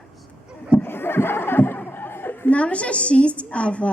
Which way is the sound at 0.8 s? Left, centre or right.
Left.